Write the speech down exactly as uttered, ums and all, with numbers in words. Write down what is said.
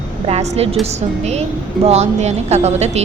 Bracelet చూస్తుంది, బాగుంది అని, కాకపోతే.